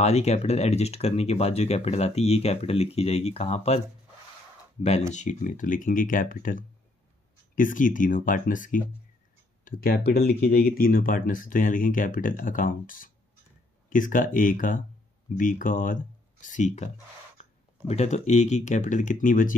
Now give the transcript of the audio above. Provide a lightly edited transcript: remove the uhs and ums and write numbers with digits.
सारी capital adjust करने के बाद जो कैपिटल आती है ये कैपिटल लिखी जाएगी कहाँ पर, बैलेंस शीट में। तो लिखेंगे कैपिटल किसकी, तीनों पार्टनर्स की। तो कैपिटल लिखी जाएगी तीनों पार्टनर्स की, तो यहाँ लिखेंगे कैपिटल अकाउंट्स किसका, ए का, बी का और सी का। बेटा तो ए की कैपिटल कितनी बची?